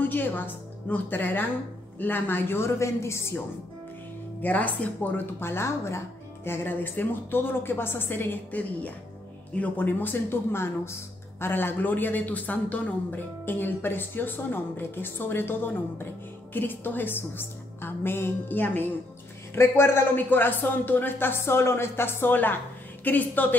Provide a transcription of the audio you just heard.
Llevas nos traerán la mayor bendición. Gracias por tu palabra. Te agradecemos todo lo que vas a hacer en este día y lo ponemos en tus manos para la gloria de tu santo nombre, en el precioso nombre que es sobre todo nombre, Cristo Jesús. Amén y amén. Recuérdalo, mi corazón, tú no estás solo, no estás sola. Cristo te